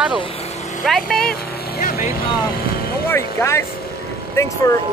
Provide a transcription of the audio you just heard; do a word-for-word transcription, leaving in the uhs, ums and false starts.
Right, babe? Yeah, babe. Uh, how are you guys? Thanks for